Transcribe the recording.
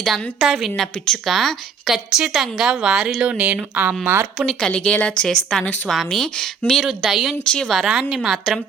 ఇదంతా విన్న పిచ్చుక, ఖచ్చితంగా వారిలో నేను ఆ మార్పుని కలిగేలా చేస్తాను స్వామి, మీరు దయుంచి వరాన్ని మాత్రం.